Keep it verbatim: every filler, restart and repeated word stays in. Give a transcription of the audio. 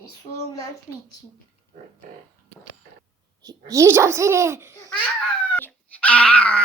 Suyumdan su içeyim. Yiyeceğim seni.